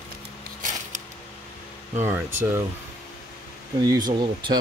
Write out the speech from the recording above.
All right, so I'm going to use a little